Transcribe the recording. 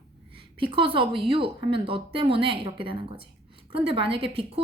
Because of you 하면 너 때문에 이렇게 되는 거지. 그런데 만약에 because